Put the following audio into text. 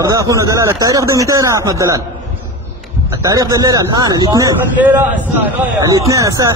ده أخونا دلال. التاريخ ده 200 يا أحمد دلال. التاريخ ده الليلة الآن الاثنين الساعة.